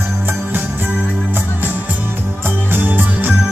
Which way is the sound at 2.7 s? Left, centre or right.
Right.